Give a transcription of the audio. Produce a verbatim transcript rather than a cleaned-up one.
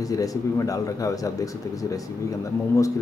किसी रेसिपी में डाल रखा है। वैसे आप देख सकते हैं किसी रेसिपी के अंदर मोमोज की।